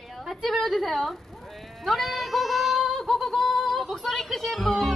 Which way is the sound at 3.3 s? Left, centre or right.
Centre.